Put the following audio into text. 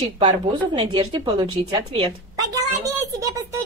По арбузу в надежде получить ответ. По голове себе постучи.